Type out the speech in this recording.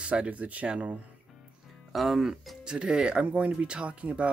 Side of the channel. Today I'm going to be talking about